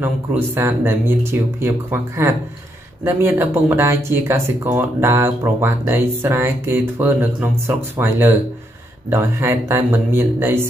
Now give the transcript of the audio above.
ក្នុងគ្រួសារដែលមានជីវភាពខ្វះខាត ដែលមានឪពុកម្ដាយជាកសិករដើរប្រវាស់ដីស្រែគេធ្វើនៅក្នុងស្រុកស្វាយលើ។ ដោយហេតុតែមិនមានដី